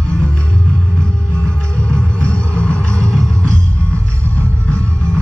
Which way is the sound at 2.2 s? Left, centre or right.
Centre.